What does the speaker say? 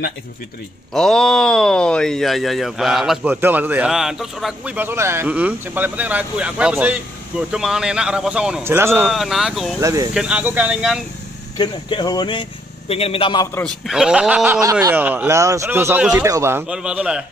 Enak Idul Fitri. Oh, iya, Bang. Mas bodoh maksudnya ya. Nah, terus ora kuwi, Bang Soleh. Sing paling penting ora kuwi. Aku mesti bodoh mangan enak ora poso ngono. Jelas no. Nah aku. Lah piye? Gen aku kelingan gen gek hawane pengen minta maaf terus. Oh, ngono ya. Lah dosaku sithik, Bang. Ngono, Bang Soleh.